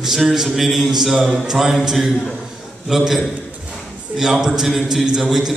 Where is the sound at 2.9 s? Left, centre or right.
Centre.